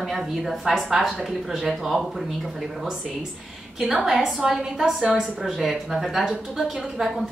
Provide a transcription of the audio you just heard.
Minha vida, faz parte daquele projeto Algo Por Mim que eu falei pra vocês, que não é só alimentação esse projeto, na verdade é tudo aquilo que vai